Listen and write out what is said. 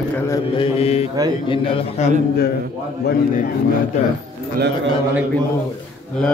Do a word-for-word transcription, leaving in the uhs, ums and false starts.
Labbaik innal hamda wan ni'mata laka wal mulk.